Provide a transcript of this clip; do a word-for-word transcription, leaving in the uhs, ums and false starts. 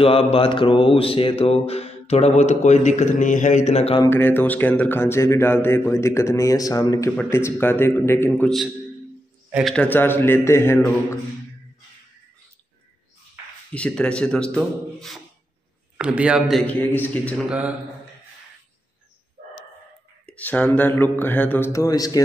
जो आप बात करो उससे तो थोड़ा बहुत कोई दिक्कत नहीं है, इतना काम करें तो उसके अंदर खांचे भी डाल दे, कोई दिक्कत नहीं है, सामने की पट्टी चिपका दे, लेकिन कुछ एक्स्ट्रा चार्ज लेते हैं लोग। इसी तरह से दोस्तों अभी आप देखिए इस किचन का शानदार लुक है दोस्तों। इसके।